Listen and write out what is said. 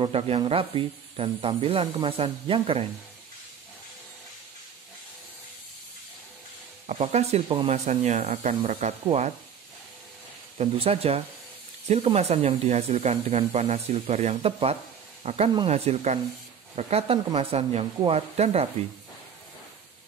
Produk yang rapi dan tampilan kemasan yang keren. Apakah seal pengemasannya akan merekat kuat? Tentu saja, seal kemasan yang dihasilkan dengan panas seal bar yang tepat akan menghasilkan rekatan kemasan yang kuat dan rapi.